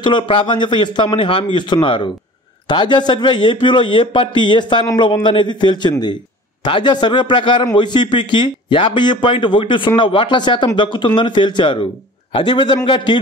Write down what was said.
ప్రాధాన్యత ఇస్తామని హామీ ఇస్తున్నారు. తాజా సర్వే ఏపీలో ఏ పార్టీ ఏ స్థానంలో ఉందనేది తేల్చింది. తాజా సర్వే ప్రకారం వైసీపీకి 50.10 ఓట్ల శాతం దక్కుతుందని తేల్చారు. అదేవిధంగా.